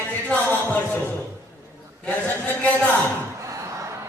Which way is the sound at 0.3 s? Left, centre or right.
Left.